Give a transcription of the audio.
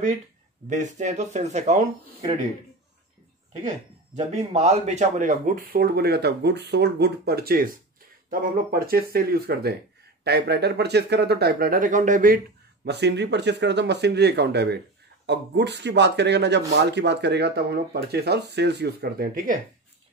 Debit, बेचते हैं तो sales account credit, ठीक है। जब भी माल बेचा बोलेगा, गुड्स सोल्ड बोलेगा, तब goods sold, good purchase, तब हम लोग purchase cell use करते हैं। टाइपराइटर परचेस करा तो typewriter account debit, machinery purchase करा तो machinery account debit. और गुड्स की बात करेगा ना, जब माल की बात करेगा तब हम लोग परचेस और सेल्स यूज करते हैं, ठीक है।